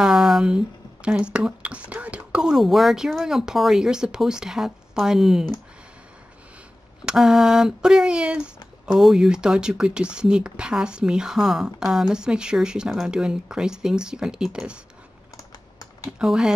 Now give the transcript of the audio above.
And it's going, stop, don't go to work. You're having a party. You're supposed to have fun. Oh, there he is. Oh, you thought you could just sneak past me, huh? Let's make sure she's not going to do any crazy things. You're going to eat this. Oh,